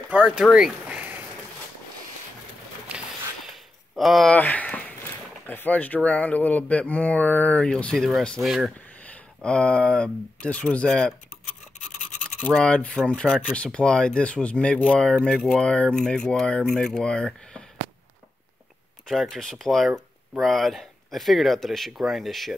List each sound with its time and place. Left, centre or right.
0.4 s speech: centre
0.8 s a sound: right
3.9 s speech: centre
4.4 s a sound: left
5.5 s speech: left
7.6 s speech: centre
8.4 s speech: centre
9.4 s speech: left
12.5 s speech: left
15.3 s speech: centre
15.6 s speech: left
19.0 s speech: centre